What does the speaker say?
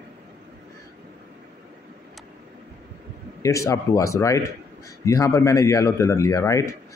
It's up to us, right. यहाँ पर मैंने येलो कलर लिया, राइट।